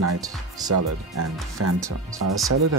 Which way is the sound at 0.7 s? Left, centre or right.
Right.